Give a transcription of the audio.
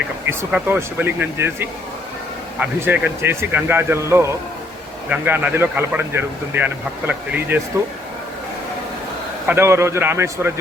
ఇసుకతో శివలింగం చేసి అభిషేకం చేసి గంగాజలంలో గంగా నదిలో కలపడం జరుగుతుంది అని భక్తులకు తెలియజేస్తూ, 10వ రోజు రామేశ్వర.